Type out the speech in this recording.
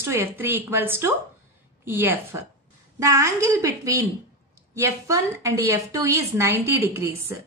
To F3 equals to F. The angle between F1 and F2 is 90 degrees.